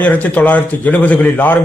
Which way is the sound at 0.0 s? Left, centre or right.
Left.